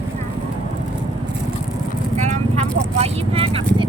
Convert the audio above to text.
กำลังทำ625กับ